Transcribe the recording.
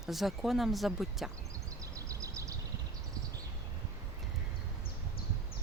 Законом забуття.